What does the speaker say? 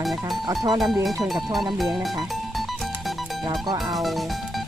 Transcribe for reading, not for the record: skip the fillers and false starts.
นะคะ เอาท่อน้ำเลี้ยงชนกับท่อน้ำเลี้ยงนะคะ เราก็เอา